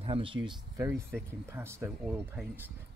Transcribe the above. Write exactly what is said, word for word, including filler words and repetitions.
Hammond's used very thick impasto oil paints.